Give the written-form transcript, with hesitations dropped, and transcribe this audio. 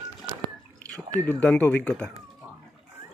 সত্যি দুর্দান্ত অভিজ্ঞতা।